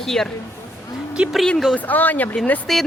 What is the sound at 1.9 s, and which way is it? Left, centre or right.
Speech, left.